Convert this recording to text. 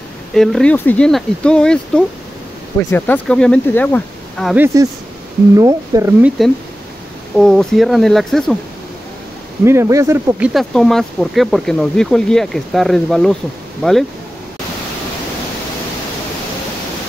El río se llena y todo esto pues se atasca obviamente de agua. A veces no permiten o cierran el acceso. Miren, voy a hacer poquitas tomas. ¿Por qué? Porque nos dijo el guía que está resbaloso, ¿vale?